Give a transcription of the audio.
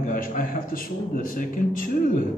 Gosh, I have to solve the second too.